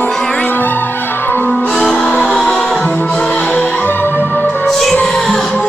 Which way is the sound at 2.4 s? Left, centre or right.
Centre.